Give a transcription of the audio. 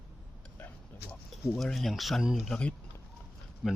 แต่ว่าขัวยังสั้นอยู่สักนิด มัน